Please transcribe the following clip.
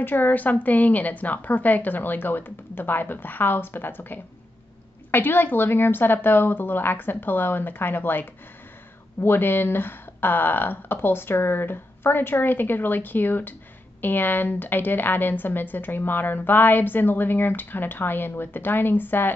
Or something, and it's not perfect, doesn't really go with the vibe of the house, but that's okay. I do like the living room setup though, with the little accent pillow and the kind of like wooden upholstered furniture. I think is really cute. And I did add in some mid-century modern vibes in the living room to kind of tie in with the dining set.